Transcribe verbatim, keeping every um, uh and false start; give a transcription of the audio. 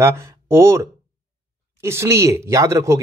और इसलिए याद रखोगे।